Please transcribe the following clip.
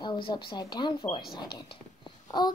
I was upside down for a second.